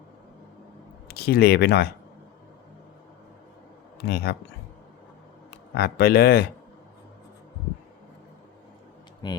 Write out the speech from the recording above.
ขี้เหร่ไปหน่อย นี่ครับ อัดไปเลย นี่